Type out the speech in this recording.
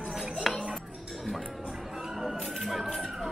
うまい。うまいです。